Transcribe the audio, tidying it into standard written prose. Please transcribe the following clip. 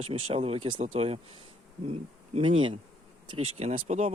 Щавлевою кислотою. Мені трішки не сподобалося.